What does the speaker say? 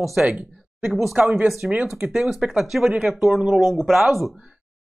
Consegue. Tem que buscar um investimento que tem uma expectativa de retorno no longo prazo.